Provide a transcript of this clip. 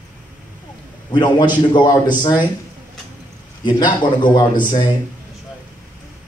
We don't want you to go out the same. You're not going to go out the same.